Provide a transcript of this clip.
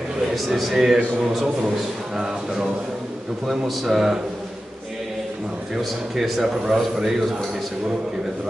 Es como nosotros, pero no podemos, bueno, tenemos que estar preparados para ellos porque seguro que vendrá.